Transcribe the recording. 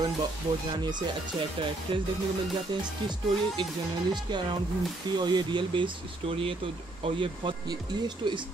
भोजनानी ऐसे अच्छे actor actress देखने को मिल जाते हैं। इसकी स्टोरी एक जर्नलिस्ट के अराउंड घूमती है और ये real based story है। तो और ये बहुत ये स्टोरी।